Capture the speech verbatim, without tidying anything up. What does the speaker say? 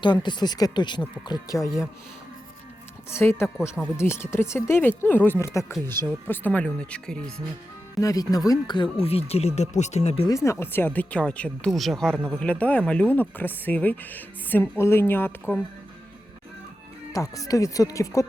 То антислизьке точно покриття є. Цей також, мабуть, двісті тридцять дев'ять, ну і розмір такий же, от просто малюночки різні. Навіть новинки у відділі, де постільна білизна, оця дитяча, дуже гарно виглядає, малюнок красивий з цим оленятком. Так, сто відсотків.